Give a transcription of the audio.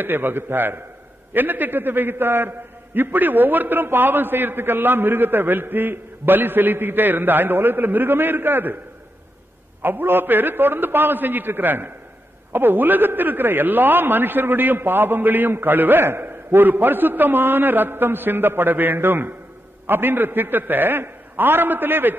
வகுத்தார். என்ன திட்டத்தை வகுத்தார்? இப்படி ஒவ்வொருத்தரும் பாவம் செய்யறதுக்கெல்லாம் மிருகத்தை வெட்டி பலி செலுத்திக்கிட்டே இருந்தா இந்த உலகத்துல மிருகமே இருக்காது. அவ்வளோ பேரு தொடர்ந்து பாவம் செஞ்சிட்டு இருக்கிறாங்க. அப்ப உலகத்தில் இருக்கிற எல்லா மனுஷர்களுடையும் பாவங்களையும் கழுவ ஒரு பரிசுத்தமான ரத்தம் சிந்தப்பட வேண்டும் அப்படின்ற திட்டத்தை ஆரம்பத்திலே.